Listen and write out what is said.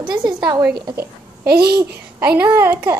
This is not working. Okay, ready? I know how to cut.